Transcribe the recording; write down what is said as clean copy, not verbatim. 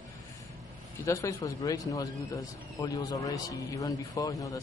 That race was great, as good as all the other races he ran before.